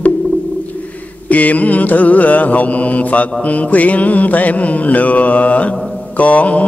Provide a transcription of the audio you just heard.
Kiếm thư hồng Phật khuyên thêm nữa, con.